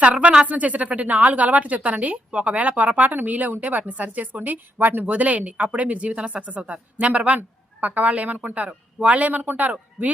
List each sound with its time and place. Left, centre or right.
0.0 s speech: right
5.0 s speech: right